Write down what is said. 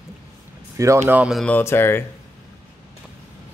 If you don't know, I'm in the military.